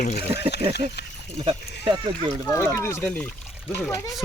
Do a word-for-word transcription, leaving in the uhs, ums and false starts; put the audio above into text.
দুশো।